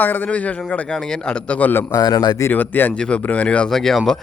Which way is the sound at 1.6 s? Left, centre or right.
Left.